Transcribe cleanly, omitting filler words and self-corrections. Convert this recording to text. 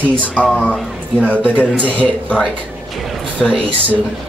These are, you know, they're going to hit like 30 soon.